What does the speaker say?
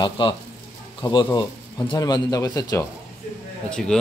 아까 가봐서 반찬을 만든다고 했었죠? 지금.